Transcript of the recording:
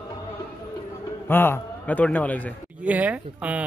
हाँ मैं तोड़ने वाला इसे। ये है।